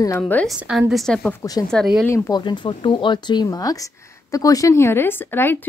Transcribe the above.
Numbers, and this type of questions are really important for 2 or 3 marks. The question here is, write